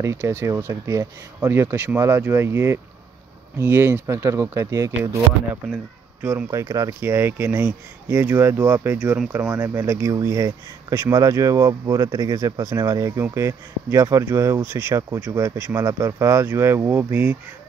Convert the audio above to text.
कैसे हो सकती है। और ये कशमाला जो है ये इंस्पेक्टर को कहती है कि दुआ ने अपने जुर्म का इकरार किया है कि नहीं। ये जो है दुआ पे जुर्म करवाने में लगी हुई है। कशमाला जो है वो अब बुरे तरीके से फंसने वाली है, क्योंकि जाफ़र जो है उससे शक हो चुका है कशमाला पर। फराज जो है वो भी।